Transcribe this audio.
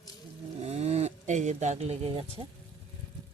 এই যে দাগ লেগে গেছে।